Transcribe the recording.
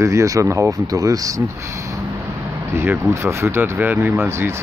Hier schon ein Haufen Touristen, die hier gut verfüttert werden, wie man sieht.